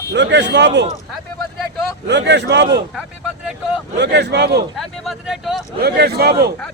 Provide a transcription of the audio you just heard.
Lokesh Babu. Happy birthday to Lokesh Babu. Happy birthday to Lokesh Babu. Happy birthday to Lokesh Babu.